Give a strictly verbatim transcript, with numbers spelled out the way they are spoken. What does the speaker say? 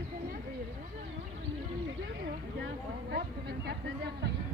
Regarde, c'est propre,